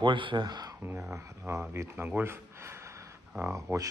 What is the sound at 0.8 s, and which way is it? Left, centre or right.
Speech, right.